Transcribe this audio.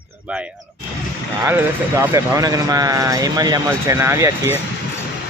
By. હાલો. હાલો દોસ્તો, તો આપણે ભાવનગરમાં હિમાલયા મોલ છે એના આવ્યા છીએ.